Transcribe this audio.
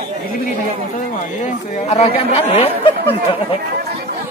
Ini begini ya, arahkan.